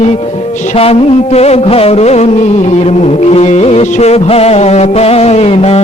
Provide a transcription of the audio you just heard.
শান্ত ঘরণীর মুখে শোভা পায় না।